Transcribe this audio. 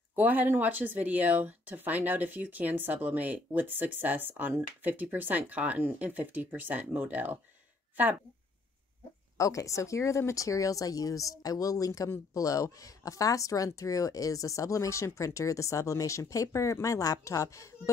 Go ahead and watch this video to find out if you can sublimate with success on 50% cotton and 50% Modal fabric. Okay, so here are the materials I used. I will link them below. A fast run through is a sublimation printer, the sublimation paper, my laptop.